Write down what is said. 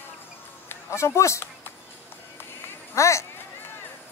Langsung push. Naik.